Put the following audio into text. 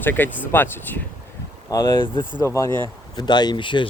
Czekać i zobaczyć. Ale zdecydowanie wydaje mi się,